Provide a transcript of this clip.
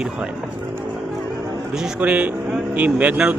হয়। বিশেষ করে এই মেঘনা নদী।